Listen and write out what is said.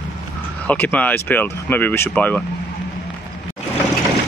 I'll keep my eyes peeled. Maybe we should buy one.